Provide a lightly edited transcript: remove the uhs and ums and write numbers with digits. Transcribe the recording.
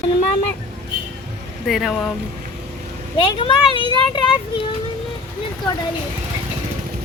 Mama. ധനമാമി. വേഗമാണ്, traffic നിർത്തോടല്ലേ.